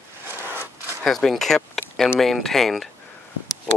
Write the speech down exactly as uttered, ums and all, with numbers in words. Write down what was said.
Has been kept and maintained.